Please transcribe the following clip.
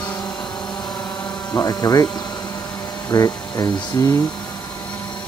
Not accurate. Wait and see.